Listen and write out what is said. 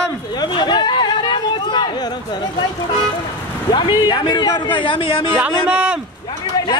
यामी रुका रुका, यामी यामी यामी ma'am.